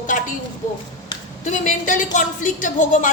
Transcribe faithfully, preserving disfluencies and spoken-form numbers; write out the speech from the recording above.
কাটিয়ে উঠবো। তুমি মেন্টালি কনফ্লিক্টে ভোগো।